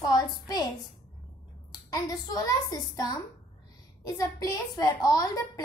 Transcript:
Called space. And the solar system is a place where all the